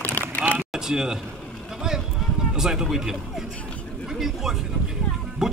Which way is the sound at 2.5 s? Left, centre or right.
Centre.